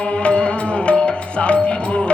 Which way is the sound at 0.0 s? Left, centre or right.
Left.